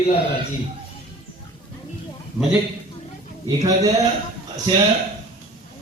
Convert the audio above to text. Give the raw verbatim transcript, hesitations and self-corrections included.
राजी म्हणजे एखाद्या अशा.